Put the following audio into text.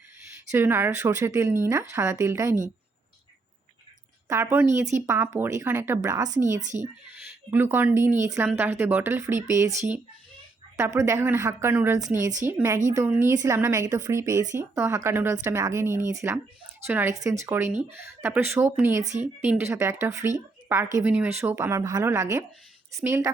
সেজন্য আর সর্ষের তেল নিই না, সাদা তেলটাই নিই। তারপর নিয়েছি পাঁপড়, এখানে একটা ব্রাশ নিয়েছি, গ্লুকন ডি নিয়েছিলাম, তার সাথে বটল ফ্রি পেয়েছি। তারপরে দেখো এখানে হাক্কা নুডলস নিয়েছি, ম্যাগি তো নিয়েছিলাম না, ম্যাগি তো ফ্রি পেয়েছি, তো হাক্কা নুডলসটা আমি আগে নিয়ে নিয়েছিলাম, সেজন্য আর এক্সচেঞ্জ করিনি। তারপরে সোপ নিয়েছি, তিনটের সাথে একটা ফ্রি, পার্ক এভিনিউয়ের সোপ আমার ভালো লাগে, স্মেলটা।